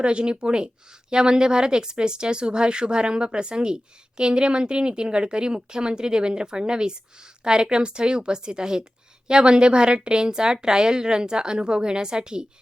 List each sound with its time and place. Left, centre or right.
0.0 s speech: right